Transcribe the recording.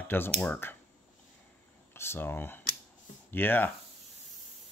Doesn't work. So, yeah.